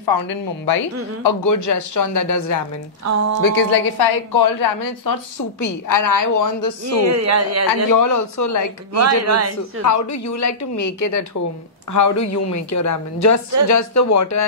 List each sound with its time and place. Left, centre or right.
0.0 s speech: left
1.2 s a woman's voice: left
3.0 s speech: right
3.4 s a woman's voice: left
7.1 s speech: right
7.9 s a woman's voice: left
8.9 s speech: right
9.8 s a woman's voice: left